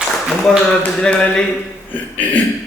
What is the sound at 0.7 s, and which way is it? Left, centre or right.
Speech, centre.